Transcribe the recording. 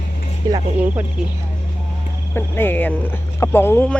ที่หลังอิงพอดี เพิ่นได้อั่นกระป๋องงูมา